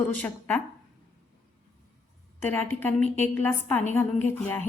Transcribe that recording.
करू शकता. तर या ठिकाणी मी 1 ग्लास पाणी घालून घेतले आहे.